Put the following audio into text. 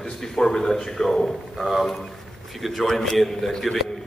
Just before we let you go, if you could join me in giving